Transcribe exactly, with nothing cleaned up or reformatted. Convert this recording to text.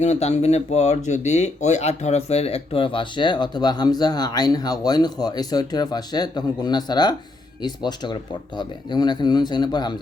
তানবিনের পর যদি ওই আট হরফের একটা হরফ আসে অথবা হামজা হা আইন হা গইন খ এই ছয়টি হরফ আসে, তখন গুন্না ছাড়া স্পষ্ট করে পড়তে হবে। যেমন এখানে নুন সাকিনের পর হামজা।